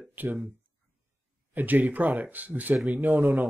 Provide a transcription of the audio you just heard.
At JD Products, who said to me, no, no, no.